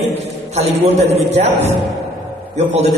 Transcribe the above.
Haligi o'rtadagi gap yo'qoldi.